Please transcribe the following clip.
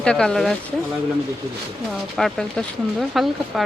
এটা কালার আছে। কালারগুলো আমি দেখিয়ে দিচ্ছি। পার্পলটা সুন্দর, হালকা।